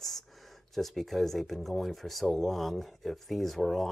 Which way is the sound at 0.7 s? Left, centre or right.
Centre.